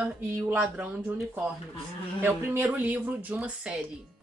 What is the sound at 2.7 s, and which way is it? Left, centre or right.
Speech, right.